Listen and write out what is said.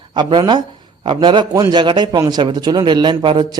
আপনারা কোন জায়গাটায় পৌঁছাবে। তো চলুন, রেল লাইন পার হচ্ছে।